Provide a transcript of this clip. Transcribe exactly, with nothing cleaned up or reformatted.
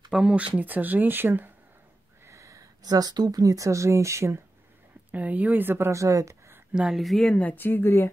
Помощница женщин, заступница женщин. Ее изображают на льве, на тигре.